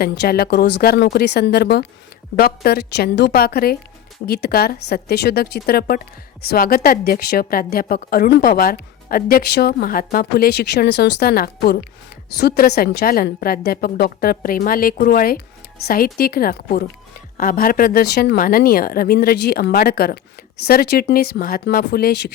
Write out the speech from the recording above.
संचालक रोजगार नोकरी संदर्भ डॉक्टर चंदू पाखरे, गीतकार सत्यशोधक चित्रपट. स्वागताध्यक्ष प्राध्यापक अरुण पवार, अध्यक्ष महात्मा फुले शिक्षण संस्था नागपूर. सूत्रसंचालन प्राध्यापक डॉक्टर प्रेमा लेकुरवाळे, साहित्यिक नागपूर. आभार प्रदर्शन माननीय रवींद्रजी अंबाडकर, सरचिटणीस महात्मा फुले.